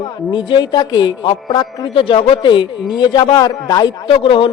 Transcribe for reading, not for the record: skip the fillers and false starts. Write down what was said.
নিজেই তাকে অপ্রাকৃত জগতে নিয়ে যাবার দায়িত্ব গ্রহণ।